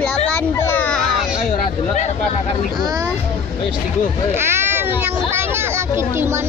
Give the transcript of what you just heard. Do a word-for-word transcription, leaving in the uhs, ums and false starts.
delapan belas. Ayo ora delok arep akar niku. Wis tigo. Ah, yang tanya lagi di mana?